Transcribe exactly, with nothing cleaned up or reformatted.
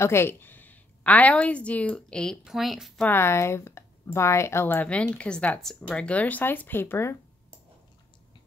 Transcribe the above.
Okay, I always do eight point five by eleven because that's regular size paper.